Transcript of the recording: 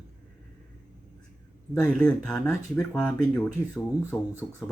ได้เลื่อนฐานะชีวิตความเป็นอยู่ที่สูงส่งสุขสบาย